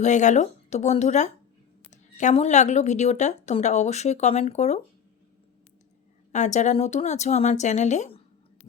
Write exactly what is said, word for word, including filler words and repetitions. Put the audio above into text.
হয়ে গেল। তো বন্ধুরা, কেমন লাগলো ভিডিওটা তোমরা অবশ্যই কমেন্ট করো। আর যারা নতুন আছো আমার চ্যানেলে,